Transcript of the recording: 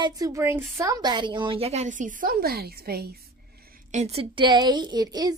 Had to bring somebody on. Y'all got to see somebody's face. And today it is